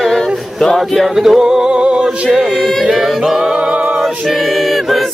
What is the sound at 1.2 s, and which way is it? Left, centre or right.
Music, centre.